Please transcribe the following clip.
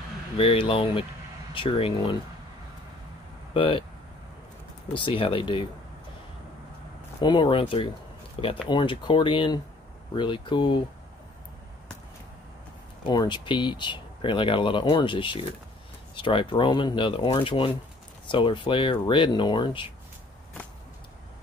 Very long maturing one, but we'll see how they do. One more run through. We got the orange accordion, really cool. Orange peach. Apparently I got a lot of orange this year. Striped Roman, another orange one. Solar Flare, red and orange.